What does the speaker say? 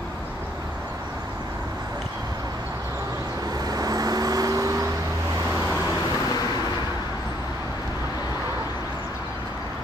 (no speech)